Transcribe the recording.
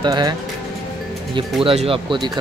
है। ये पूरा जो आपको दिख।